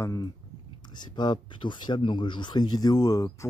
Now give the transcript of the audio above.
C'est pas plutôt fiable, donc je vous ferai une vidéo pour.